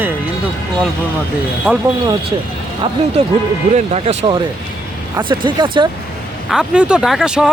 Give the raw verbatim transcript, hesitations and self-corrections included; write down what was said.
কিন্তু অল্পের মধ্যেই। অল্প মনে হচ্ছে। আপনিও তো ঘুর- ঘুরেন ঢাকা শহরে। আচ্ছা ঠিক আছে, আপনিও তো ঢাকা শহর।